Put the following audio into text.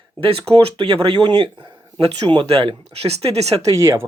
Десь коштує в районі на цю модель 60 євро.